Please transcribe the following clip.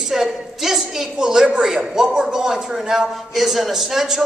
Said disequilibrium, what we're going through now, is an essential.